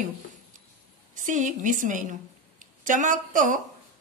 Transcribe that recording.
C વિસ્મયનું. ચમકતો.